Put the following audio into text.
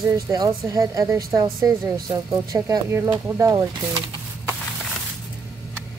They also had other style scissors, so go check out your local Dollar Tree.